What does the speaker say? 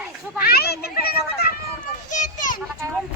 आई, तिकडे नको जाऊ, घेते.